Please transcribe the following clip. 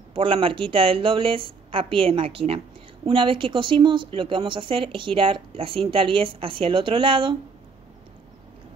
Por la marquita del doblez a pie de máquina. Una vez que cosimos, lo que vamos a hacer es girar la cinta al bies hacia el otro lado.